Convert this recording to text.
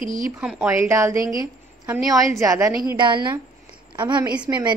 करीब हम ऑयल डाल देंगे। हमने ऑयल ज़्यादा नहीं डालना। अब हम इसमें मैं